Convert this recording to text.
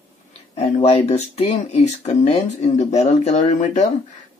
And why the steam is condensed in the barrel calorimeter?